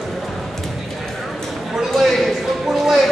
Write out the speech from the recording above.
Where the leg is. Look where the leg